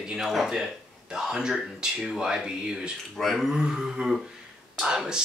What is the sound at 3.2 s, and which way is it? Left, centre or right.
Speech, centre.